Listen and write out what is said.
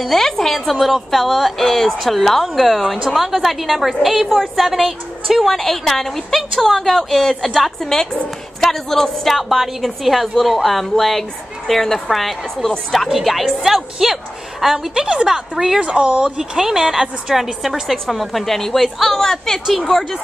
This handsome little fella is Chilongo, and Chilongo's ID number is A4782189, and we think Chilongo is a dachshund mix. He's got his little stout body. You can see his little legs there in the front. Just a little stocky guy. So cute. We think he's about 3 years old. He came in as a stray on December 6th from La Punta, and he weighs all of 15 gorgeous